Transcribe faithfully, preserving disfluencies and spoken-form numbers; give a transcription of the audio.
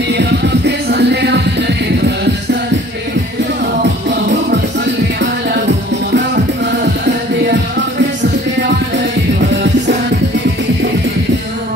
يا رب صل عليه وسلم. اللهم صل على محمد يا رب صل عليه وسلم.